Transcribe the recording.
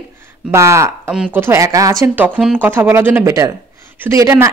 বা কোথাও একা আছেন তখন কথা বলার জন্য বেটার। শুধু এটা না।